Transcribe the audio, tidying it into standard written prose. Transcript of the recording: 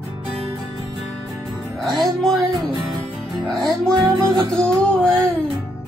Aide-moi, aide-moi à me retrouver.